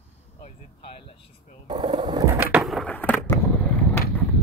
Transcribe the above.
Oh, his entire lecture film.